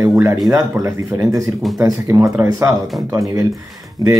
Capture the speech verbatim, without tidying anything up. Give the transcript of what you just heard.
Irregularidad por las diferentes circunstancias que hemos atravesado, tanto a nivel de